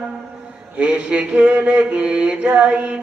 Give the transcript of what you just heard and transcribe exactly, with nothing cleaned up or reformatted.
হেসে খেলে গেয়ে যাই।